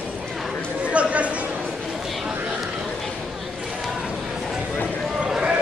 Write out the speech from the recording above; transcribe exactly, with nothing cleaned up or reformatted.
Go, Jesse.